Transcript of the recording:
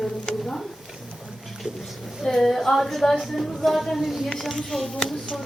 Buradan. Arkadaşlarımız zaten hani yaşamış olduğumuz sorun.